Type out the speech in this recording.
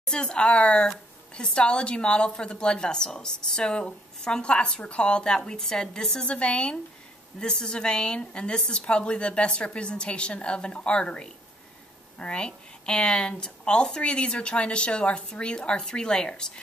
This is our histology model for the blood vessels. So from class, recall that we said this is a vein, this is a vein, and this is probably the best representation of an artery. All right, and all three of these are trying to show our three layers.